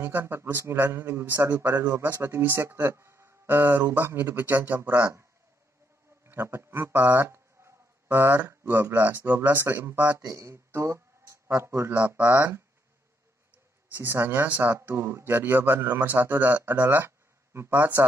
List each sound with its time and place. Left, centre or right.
0.0 s speech: right
6.2 s a sound: right
8.9 s speech: right
10.2 s speech: right
13.9 s speech: right